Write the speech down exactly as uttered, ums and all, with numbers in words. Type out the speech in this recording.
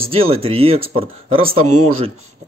Сделать реэкспорт, растаможить.